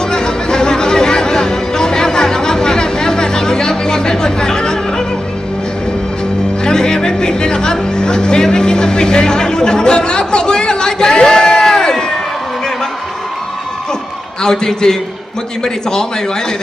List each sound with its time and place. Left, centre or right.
0.1 s chatter: left
6.7 s music: left
14.4 s a man's voice: left